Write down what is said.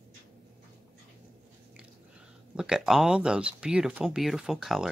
Look at all those beautiful, beautiful colors.